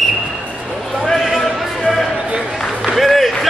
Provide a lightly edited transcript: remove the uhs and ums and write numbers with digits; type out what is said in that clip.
Finish.